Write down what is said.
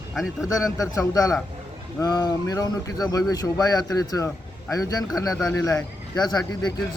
आणि तदनंतर 14ला मिरवणुकीचं भव्य शोभायात्रेचं आयोजन करण्यात आलेलं आहे. त्यासाठी देखील.